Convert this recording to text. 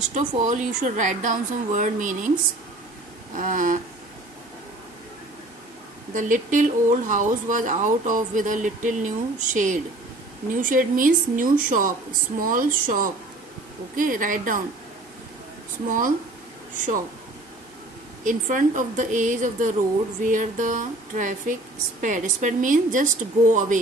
First of all, you should write down some word meanings. The little old house was out of with a little new shed. New shed means new shop, small shop. Okay, write down. Small shop. In front of the edge of the road where the traffic sped. Sped means just go away.